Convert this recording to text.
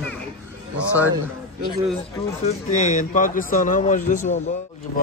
Inside. This is 250 in Pakistan. How much this one, bro?